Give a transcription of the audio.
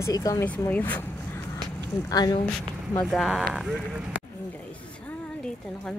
Kasi ikaw mismo yung ano, guys, dito na kami.